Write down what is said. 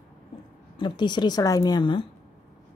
अब तीसरी सिलाई में हम।